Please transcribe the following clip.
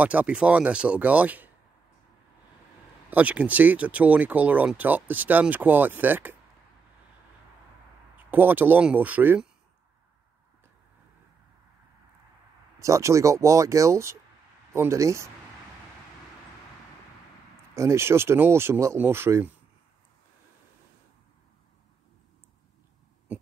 Quite happy find this little guy. As you can see, it's a tawny colour on top. The stem's quite thick. Quite a long mushroom. It's actually got white gills underneath. And it's just an awesome little mushroom. I'm